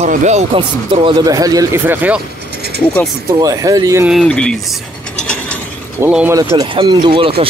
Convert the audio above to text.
الكهرباء وكنصدروها دابا حاليا لافريقيا وكنصدروها حاليا للانجليز. واللهم لك الحمد ولك.